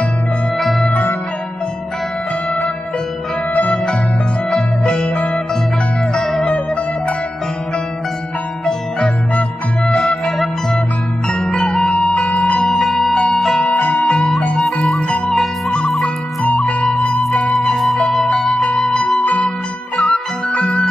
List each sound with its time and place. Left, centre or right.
0.6 s music: centre
0.8 s music: left
4.5 s music: centre
6.1 s music: centre
8.6 s music: centre
10.2 s music: centre; by 12.7 s left
12.7 s music: centre
13.7 s music: left
14.5 s music: centre
16.9 s music: centre
19.2 s music: left